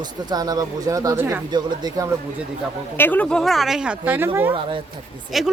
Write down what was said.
বুঝতে চায় না বা বোঝে না, তাদেরকে ভিডিও গুলো দেখে আমরা বুঝে দিই কাপড় কোনটা কত এগুলো বহর 2.5 হাত, তাই না ভাইয়া? এগুলো বহর 2.5 হাত থাকতেছে। এগুলো।